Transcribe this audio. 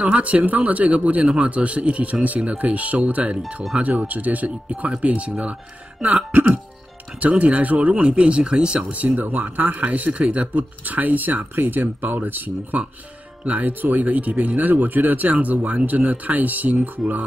那么它前方的这个部件的话，则是一体成型的，可以收在里头，它就直接是一块变形的了。那整体来说，如果你变形很小心的话，它还是可以在不拆下配件包的情况来做一个一体变形。但是我觉得这样子玩真的太辛苦了。